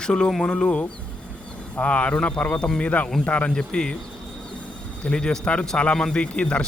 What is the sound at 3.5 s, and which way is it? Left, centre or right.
Speech, centre.